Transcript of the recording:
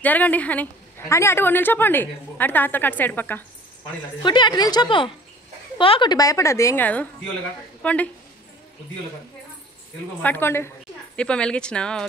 జరగండి అని అని అటు నిల్చోపోండి, అటు తాత అటు సైడ్ పక్క కుట్టి అటు నిల్చోపో, పో కుట్టి, భయపడద్దు, ఏం కాదు, పోండి పట్టుకోండి. దీపం వెలిగించిన.